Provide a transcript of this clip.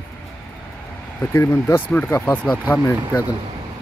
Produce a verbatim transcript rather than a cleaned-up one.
तकरीबन दस मिनट का फासला था मैं पैदल।